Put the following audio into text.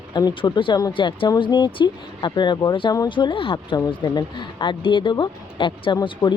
আমি ছোটো চামচে 1 চামচ নিয়েছি, আপনারা বড় চামচ হলে হাফ চামচ দেবেন। আর দিয়ে দেবো 1 চামচ।